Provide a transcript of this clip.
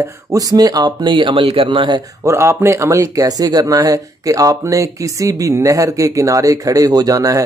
उसमें आपने ये अमल करना है। और आपने अमल कैसे करना है कि आपने किसी भी नहर के किनारे खड़े हो जाना है।